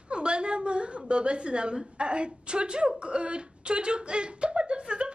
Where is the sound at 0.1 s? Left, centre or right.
Right.